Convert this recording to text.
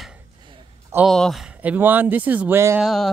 Oh, everyone, this is where